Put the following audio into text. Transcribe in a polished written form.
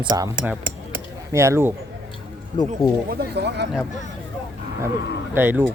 3นะครับ เมียลูก ลูกผู้ นะครับ ได้ลูก